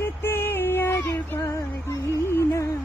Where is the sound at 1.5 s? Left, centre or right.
Left.